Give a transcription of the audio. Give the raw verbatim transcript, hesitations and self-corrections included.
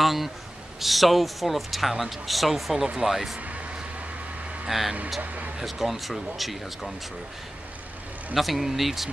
So full of talent, so full of life, and has gone through what she has gone through. Nothing needs.